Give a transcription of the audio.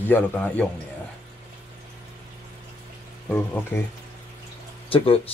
仔就敢若用尔。好，OK，这个。